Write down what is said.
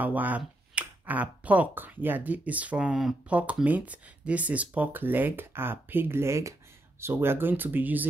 Our pork. Yeah, this is from pork meat. This is pork leg, pig leg. So we are going to be using.